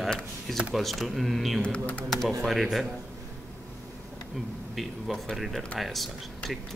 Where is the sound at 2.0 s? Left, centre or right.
Centre.